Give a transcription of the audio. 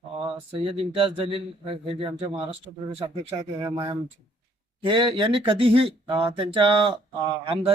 सय्यद इम्तियाज जलील हे जे आमचे महाराष्ट्र प्रदेश अध्यक्ष आहेत AIMIMचे, हे यांनी कधीही त्यांच्या आमदार.